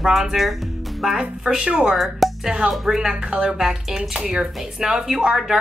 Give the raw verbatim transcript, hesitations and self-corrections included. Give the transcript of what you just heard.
Bronzer by For Sure to help bring that color back into your face. Now, if you are dark